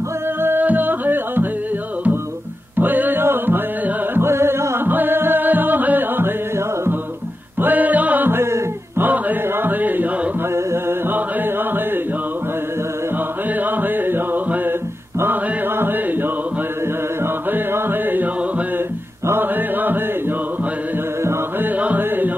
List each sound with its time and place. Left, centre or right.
0.4 s music: right
2.8 s music: right
4.8 s music: right
7.6 s music: right
8.3 s music: right
9.0 s music: right
10.5 s carnatic music: right
11.1 s a sound: right
13.5 s music: right
15.4 s a sound: right
17.2 s music: right
19.4 s music: right
21.2 s music: right
21.6 s a sound: right